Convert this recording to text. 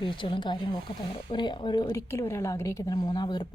വീഴ്ചകളും കാര്യങ്ങളൊക്കെ തകരും. ഒരിക്കലും ഒരാൾ ആഗ്രഹിക്കുന്നില്ല മൂന്നാമതൊരു.